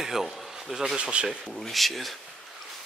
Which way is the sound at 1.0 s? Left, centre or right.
Right.